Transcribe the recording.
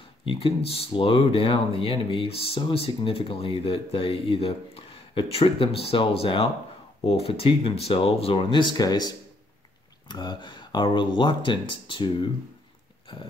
You can slow down the enemy so significantly that they either attrit themselves out or fatigue themselves, or in this case, are reluctant to